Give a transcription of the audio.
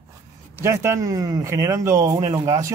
Ya están generando una elongación.